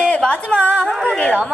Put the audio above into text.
마지막 한 곡이 남아.